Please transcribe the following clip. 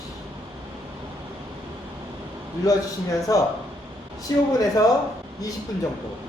눌러주시면서 15분에서 20분 정도.